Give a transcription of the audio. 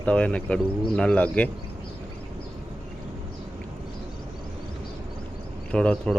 હોય એને કડવું ન લાગે. થોડો થોડો.